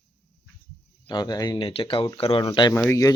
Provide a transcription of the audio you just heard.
હવે અહીંને ચેકઆઉટ કરવાનો ટાઈમ આવી ગયો.